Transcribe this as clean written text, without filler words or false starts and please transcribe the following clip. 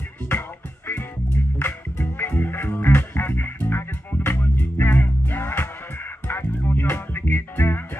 I just wanna put you down. I just want y'all to get down.